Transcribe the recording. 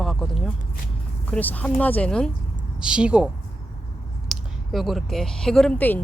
같거든요. 그래서 한낮에는 쉬고 요거 이렇게 해거름 때.